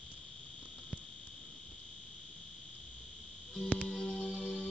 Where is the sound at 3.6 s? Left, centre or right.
Left.